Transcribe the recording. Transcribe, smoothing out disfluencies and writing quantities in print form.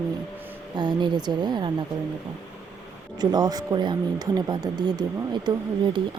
আমি নেড়ে চেড়ে রান্না করে নেব। চুল অফ করে আমি ধনে পাতা দিয়ে দেবো। এই তো রেডি।